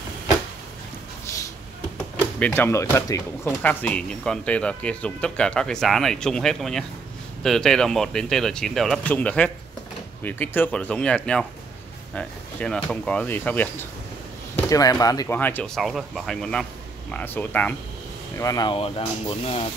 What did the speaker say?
Bên trong nội thất thì cũng không khác gì những con TR kia, dùng tất cả các cái giá này chung hết các bác nhé. Từ TR1 đến TR9 đều lắp chung được hết, vì kích thước của nó giống nhạt nhau. Đấy, cho nên là không có gì khác biệt. Chiếc này em bán thì có 2,6 triệu thôi, bảo hành 1 năm, mã số 8. Nếu bác nào đang muốn.